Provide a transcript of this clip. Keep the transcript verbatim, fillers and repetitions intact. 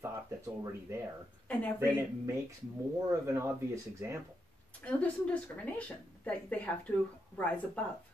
Thought that's already there, And every then it makes more of an obvious example. And there's some discrimination that they have to rise above.